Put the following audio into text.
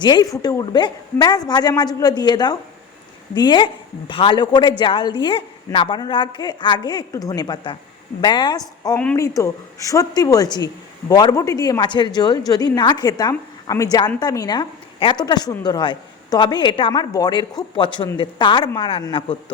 যেই ফুটে উঠবে ব্যাস ভাজা মাছগুলো দিয়ে দাও, দিয়ে ভালো করে জাল দিয়ে নামানোর আগে আগে একটু ধনেপাতা, ব্যাস অমৃত। সত্যি বলছি, বরবটি দিয়ে মাছের ঝোল যদি না খেতাম আমি জানতামই না এতটা সুন্দর হয়। তবে এটা আমার বরের খুব পছন্দের, তার মা রান্না করতো।